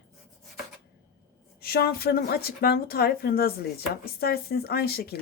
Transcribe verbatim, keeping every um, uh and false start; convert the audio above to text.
Şu an fırınım açık. Ben bu tarifi fırında hazırlayacağım. İsterseniz aynı şekilde.